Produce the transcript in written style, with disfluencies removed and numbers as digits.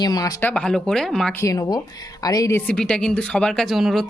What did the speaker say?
মাছটা ভালো করে মাখিয়ে নেবো। আর এই রেসিপিটা কিন্তু সবার কাছে অনুরোধ।